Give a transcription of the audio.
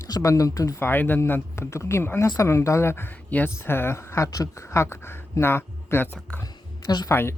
Że będą tu dwa, jeden nad drugim, a na samym dole jest haczyk, hak na plecak. Także fajnie.